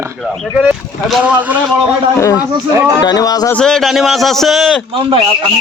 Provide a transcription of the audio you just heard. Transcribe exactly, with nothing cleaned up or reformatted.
ডানি মাছ আছে, ডানি মাছ আছে।